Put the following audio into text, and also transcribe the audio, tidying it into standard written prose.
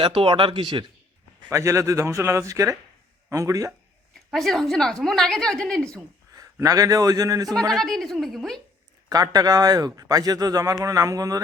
এত অর্ডার কিসের? পয়সা তুই ধ্বংস লাগাচ্ছিস কে রে অঙ্কুরিয়া? পয়সা ধ্বংস না মোক নাগে যে ওই জন্য নিছুং। না কেন ওই জন্য নিছুং মানে? তোমার টাকা দিয়ে নিছুং নাকি মুই? কার টাকা হয় হোক, পয়সা তো জমার কোনো নামগন্ধ।